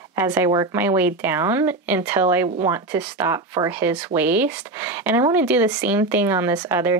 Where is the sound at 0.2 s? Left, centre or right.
Centre.